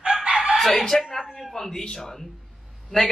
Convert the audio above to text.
So, i-check natin yung condition.